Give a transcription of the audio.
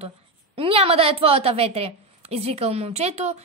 Няма да е твоята, ветре, извикал момчето.